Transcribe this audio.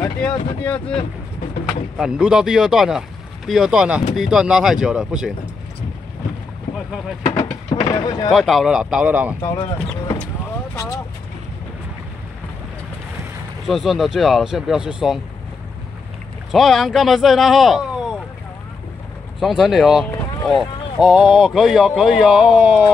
来，第二只，第二只。看，录到第二段了，第二段了，第一段拉太久了，不行。快快快！快快快！快倒了啦，倒了啦嘛！倒了，倒了，倒了。顺顺的就好了，先不要去松。出来，干嘛事？然后双层流，哦哦，可以哦，可以哦。